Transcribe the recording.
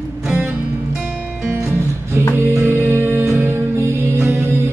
Hear me.